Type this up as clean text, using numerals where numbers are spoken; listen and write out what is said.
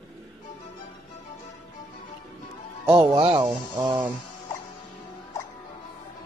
Oh wow.